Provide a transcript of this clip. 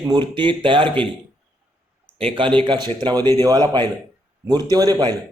मूर्ती तयार केली. एकाने एका क्षेत्रामध्ये देवाला पाहिलं, मूर्तीमध्ये पाहिलं.